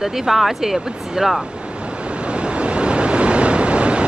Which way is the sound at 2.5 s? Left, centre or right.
Right.